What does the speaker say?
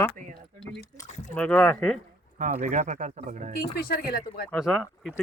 बगळा आहे. हा वेगळ्या प्रकारचा बगडा आहे. किंगफिशर गेला तो बघा. असा इथे.